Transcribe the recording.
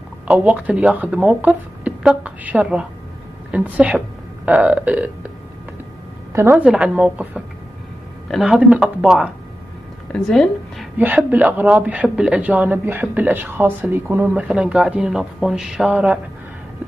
أو وقت اللي ياخذ موقف اتق شره، انسحب، تنازل عن موقفك، لأن هذه من أطباعه. زين، يحب الأغراب، يحب الأجانب، يحب الأشخاص اللي يكونون مثلا قاعدين ينظفون الشارع.